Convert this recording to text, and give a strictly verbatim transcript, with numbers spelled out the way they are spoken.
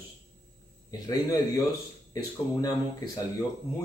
El reino de Dios es como un amo que salió muy